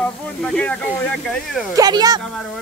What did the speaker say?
Punta aquella como había caído. Quería.